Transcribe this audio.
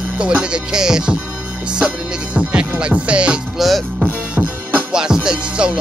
Throw a nigga cash. But some of the niggas is acting like fags, blood. That's why I stay solo.